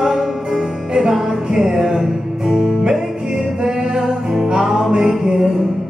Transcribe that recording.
If I can make it there, I'll make it.